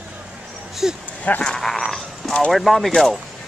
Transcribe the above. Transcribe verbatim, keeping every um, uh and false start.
Oh, where'd mommy go?